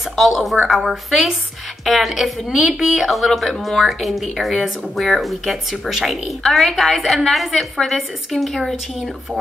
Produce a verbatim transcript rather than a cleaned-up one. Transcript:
All over our face, and if need be, a little bit more in the areas where we get super shiny. All right guys, and that is it for this skincare routine for